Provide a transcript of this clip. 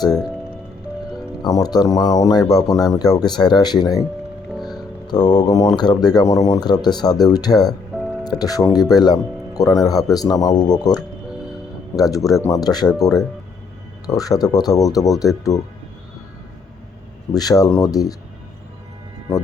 আমার তো আর মাও নাই বাপও নাই, আমি কাউকে ছাইরা আসি নাই। তো ওগো মন খারাপ দেখে আমারও মন খারাপ, তাই ছাদে উঠা একটা সঙ্গী পাইলাম, কোরআনের হাফেজ, নাম আবু বকর, গাজীপুর এক মাদ্রাসায় পড়ে। তো ওর সাথে কথা বলতে বলতে একটু বিশাল নদী।